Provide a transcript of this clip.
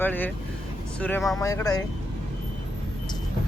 सूर्यमामा इकडे आहे.